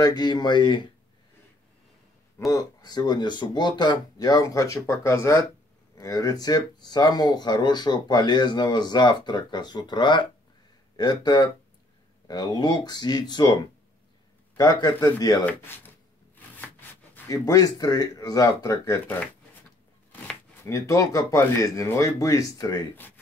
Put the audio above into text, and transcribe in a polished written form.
Дорогие мои, ну, сегодня суббота, я вам хочу показать рецепт самого хорошего полезного завтрака с утра. Это лук с яйцом. Как это делать? И быстрый завтрак это. Не только полезный, но и быстрый.